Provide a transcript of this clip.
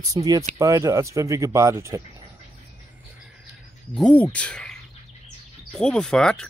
Sitzen wir jetzt beide, als wenn wir gebadet hätten. Gut. Probefahrt.